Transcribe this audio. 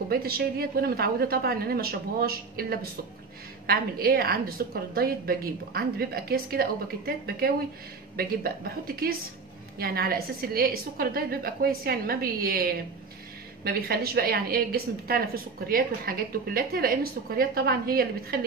كوباية الشاي ديت، وأنا متعوده طبعا ان أنا ما اشربهاش الا بالسكر. هعمل إيه؟ عندي سكر الدايت بجيبه، عندي بيبقى كيس كده أو باكيتات بكاوي، بجيب بقى بحط كيس يعني على أساس الايه السكر الدايت بيبقى كويس، يعني ما بيخليش بقى يعني إيه الجسم بتاعنا فيه سكريات والحاجات دي كلها، لأن السكريات طبعا هي اللي بتخلي.